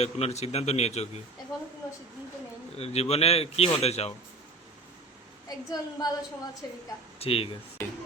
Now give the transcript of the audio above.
কোনো সিদ্ধান্ত নিয়েছো কি? এখনো কোনো সিদ্ধান্ত নেই। জীবনে কি হতে চাও? একজন ভালো সমাজসেবিকা। ঠিক আছে।